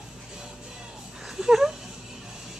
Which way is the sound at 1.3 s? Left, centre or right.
Centre.